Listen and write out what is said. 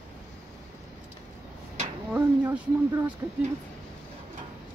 Ой, у меня аж мандраж, капец.